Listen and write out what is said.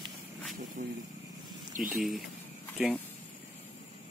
Jadi itu yang.